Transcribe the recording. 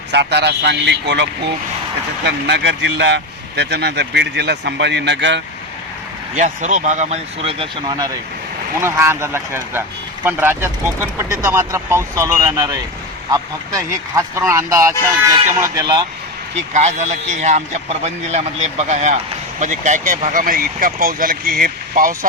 सातारा, सांगली, कोल्हापूर, त्याच्यानंतर नगर जिल्हा, त्याच्यानंतर बीड जिल्हा, संभाजीनगर या सर्व भागामध्ये सूर्यदर्शन होणार आहे. म्हणून हा अंदाज लक्षात घ्यायचा. पण राज्यात कोकणपट्टीचा मात्र पाऊस चालू राहणार आहे. हा फक्त हे खास करून अंदाज अशा याच्यामुळे दिला की काय झालं की ह्या आमच्या परभणी जिल्ह्यामधले बघा, ह्या म्हणजे काय काय भागामध्ये इतका पाऊस झाला की हे पावसा.